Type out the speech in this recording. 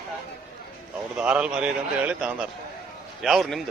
ಅವ್ರದ್ದು ಆರಲ್ ಮರಿ ಇದೆ ಅಂತ ಹೇಳಿ ತಗೊಂಡಾರ. ಯಾವ್ರು ನಿಮ್ದು?